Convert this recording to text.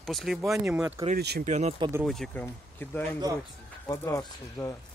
После бани мы открыли чемпионат по дротикам. Кидаем дротики. По дартсу, да.